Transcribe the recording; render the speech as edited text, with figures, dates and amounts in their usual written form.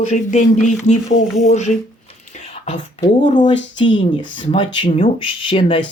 В день літній погожий. А в пору осінні смачнюще.